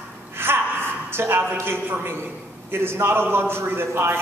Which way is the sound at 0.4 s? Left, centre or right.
Right.